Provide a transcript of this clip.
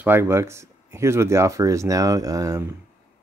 Swagbucks. Here's what the offer is now.